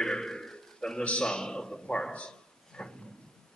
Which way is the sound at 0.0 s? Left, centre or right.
Centre.